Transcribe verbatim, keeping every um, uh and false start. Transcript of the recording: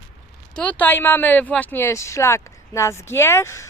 Tutaj mamy właśnie szlak na Zgierz.